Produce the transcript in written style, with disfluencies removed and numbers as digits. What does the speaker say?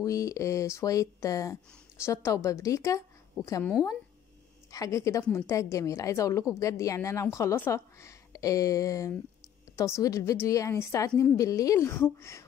وشوية شطه وبابريكا وكمون، حاجة كده في منتهى الجمال. عايزه أقول لكم بجد يعني أنا مخلصة تصوير الفيديو يعني الساعة 2 بالليل.